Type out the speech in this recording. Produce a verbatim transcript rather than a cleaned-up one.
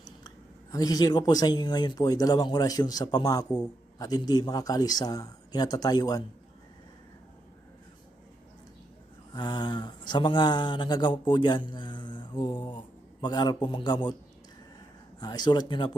Ang isishare ko po sa inyo ngayon po ay dalawang orasyon sa pamako at hindi makakaalis sa kinatatayuan. Uh, sa mga nanggagamot po dyan uh, o mag-aral po manggamot, uh, isulat nyo na po.